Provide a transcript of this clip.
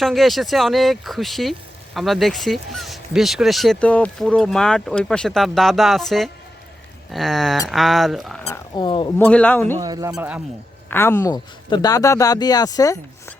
সঙ্গে এসেছে, অনেক খুশি আমরা দেখছি। বিশেষ করে সে তো পুরো মাঠ, ওই পাশে তার দাদা আছে, আর মহিলা উনি আমার আম্মু। আম্মু, তো দাদা দাদি আছে।